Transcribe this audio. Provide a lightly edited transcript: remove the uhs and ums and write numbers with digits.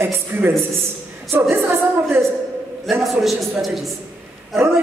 Experiences. So these are some of the learner solution strategies. I don't know.